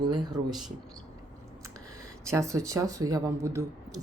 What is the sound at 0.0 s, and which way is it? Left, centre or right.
Speech, centre.